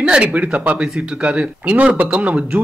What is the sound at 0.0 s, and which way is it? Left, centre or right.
Speech, centre.